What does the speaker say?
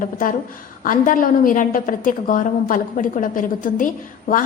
గడుపుతారు. అందరిలోనూ మీరంటే ప్రత్యేక గౌరవం, పలుకుబడి కూడా పెరుగుతుంది.